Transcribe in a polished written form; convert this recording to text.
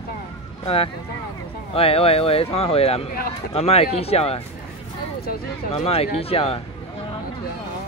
上来。喂喂喂，创啥货啦？妈妈会起笑啊！妈妈会起笑啊！